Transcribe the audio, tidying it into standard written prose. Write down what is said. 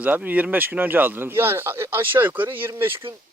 Abi 25 gün önce aldınız. Yani aşağı yukarı 25 gün.